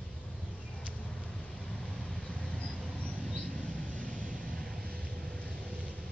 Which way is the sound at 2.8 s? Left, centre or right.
Left.